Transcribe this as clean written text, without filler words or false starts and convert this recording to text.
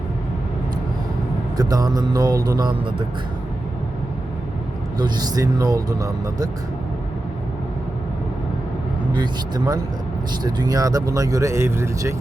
Gıdanın ne olduğunu anladık. Lojistiğin ne olduğunu anladık. Büyük ihtimal işte dünyada buna göre evrilecek.